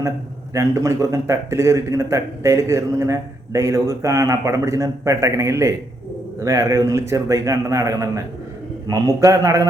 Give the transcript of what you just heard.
2 മണിക്കൂറൊക്കെ തട്ടിൽ കയറിയിട്ട് ഇങ്ങനെ തട്ടയിൽ കയറുന്ന ഇങ്ങനെ ഡയലോഗ് കാണാ പടം പിടിച്ചിങ്ങനെ പെട്ടക്കണമെങ്കിലേ അത് വേറെ കഴിവ്. നിങ്ങൾ ചെറുതായി കാണുന്ന നാടകം തന്നെ. മമ്മൂക്ക നാടകം.